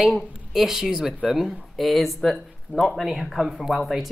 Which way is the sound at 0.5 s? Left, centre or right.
Centre.